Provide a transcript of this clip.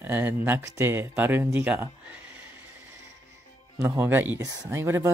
なくて、バルーンディガーの方がいいです。はい、これバ